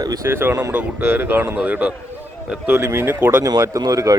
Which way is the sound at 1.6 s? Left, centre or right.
Right.